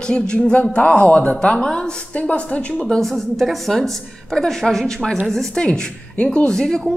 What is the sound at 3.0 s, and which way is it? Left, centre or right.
A woman's voice, centre.